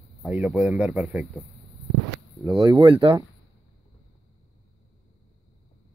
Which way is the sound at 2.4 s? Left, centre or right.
Centre.